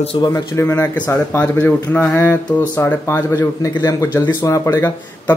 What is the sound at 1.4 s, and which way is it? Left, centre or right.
Speech, left.